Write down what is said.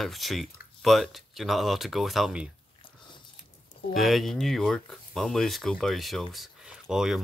Retreat, but you're not allowed to go without me. Why? Then in New York, Mom lets go by yourselves while your